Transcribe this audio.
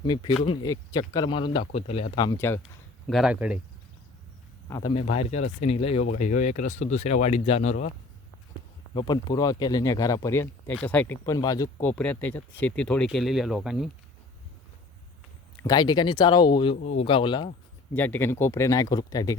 मी फिरून एक चक्कर मारून दाखवतले आता आमच्या घराकडे. आता मी बाहेरच्या रस्त्याने इलं. ह्यो बघा, ह्यो एक रस्तो दुसऱ्या वाडीत जाणार हो. ह्यो पण पुरवा केल्याने घरापर्यंत. त्याच्या साईडीक पण बाजू कोपऱ्यात त्याच्यात शेती थोडी केलेली आहे लोकांनी. काही ठिकाणी चारा उगावला, ज्या ठिकाणी कोपरे नाही करू त्या ठिकाणी.